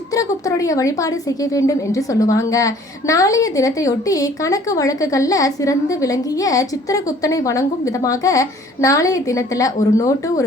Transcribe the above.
சித்திரகுப்தருடைய வழிபாடு செய்ய வேண்டும் என்று சொல்லுவாங்க. நாளைய தினத்தையொட்டி கணக்கு வழக்குகள்ல சிறந்து விளங்கிய சித்திரகுப்தனை வணங்கும் விதமாக நாளைய தினத்துல ஒரு நோட்டு, ஒரு